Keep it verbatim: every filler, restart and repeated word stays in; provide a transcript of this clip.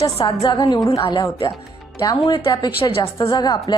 सात जागा निवडून आल्या होत्या. त्यामुळे त्यापेक्षा जास्त जागा आपल्या.